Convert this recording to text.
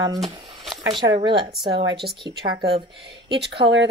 eyeshadow roulette. So I just keep track of each color.